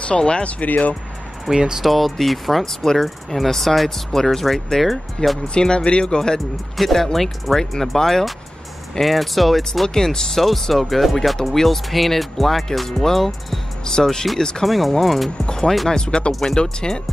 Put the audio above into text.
Saw last video, we installed the front splitter and the side splitters right there. If you haven't seen that video, go ahead and hit that link right in the bio. And so it's looking so, so good. We got the wheels painted black as well. So she is coming along quite nice. We got the window tint.